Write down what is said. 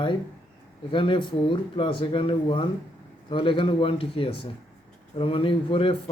এখানে 4 প্লাস এখানে 1, তাহলে এখানে 1 ঠিকই আছে। তার মানে উপরে।